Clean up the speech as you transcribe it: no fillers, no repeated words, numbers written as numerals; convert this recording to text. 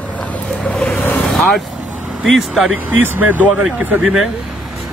आज 30 तारीख, 30 मई 2021 का दिन है।